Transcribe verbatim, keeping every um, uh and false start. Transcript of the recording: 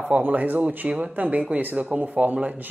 A fórmula resolutiva, também conhecida como fórmula de